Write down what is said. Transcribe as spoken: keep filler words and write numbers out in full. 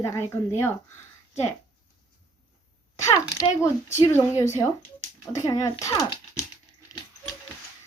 나갈 건데요. 이제 탁 빼고 뒤로 넘겨주세요. 어떻게 하냐, 탁.